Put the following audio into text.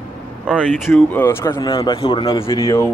Alright, YouTube, Scratch Man back here with another video.